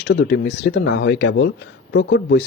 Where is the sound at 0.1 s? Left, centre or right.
Left.